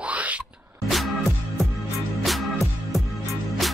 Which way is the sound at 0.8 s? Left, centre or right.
Centre.